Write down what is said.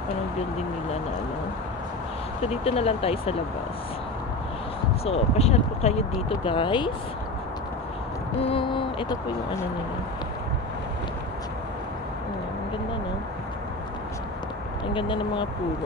Parang building nila na ano. So, dito na lang tayo sa labas. So, pasyal po kayo dito, guys. Ito po yung ano nila. Ang ganda, no? Ang ganda ng mga puno.